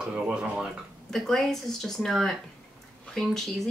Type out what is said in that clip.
Because it wasn't like... The glaze is just not cream cheesy.